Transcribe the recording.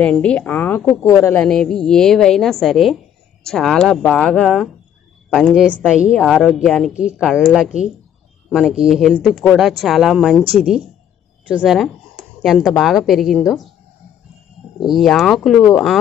అండి. ఆకుకూరలు అనేవి ఏవైనా సరే చాలా బాగా పనిచేస్తాయి ఆరోగ్యానికి, కళ్ళకి, మనకి హెల్త్కి కూడా చాలా మంచిది. చూసారా ఎంత బాగా పెరిగిందో ఈ ఆకులు.